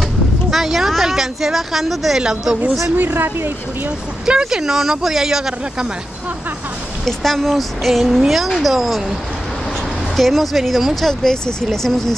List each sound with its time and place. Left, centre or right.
0.5 s speech: centre
3.0 s speech: right
4.3 s speech: centre
7.1 s speech: centre
10.1 s speech: centre
11.1 s speech: centre